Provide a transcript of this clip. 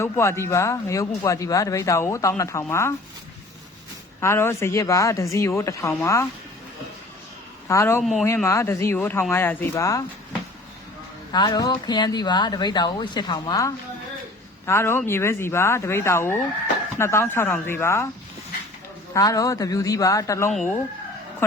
ရုတ်ပွားသီးပါငရုတ်ပူပွားသီးပါတပိတ်တာကို12000ပါ။ဒါတော့ဇရစ်ပါတစည်းကို1000ပါ။ဒါတော့မုံဟင်းပါတစည်းကို1500စီပါ။ဒါတော့ခရမ်းသီးပါတပိတ်တာကို8000ပါ။ဒါတော့မြေပဲစီပါတပိတ်တာကို26000စီပါ။ဒါတော့တပြူသီးပါတစ်လုံးကို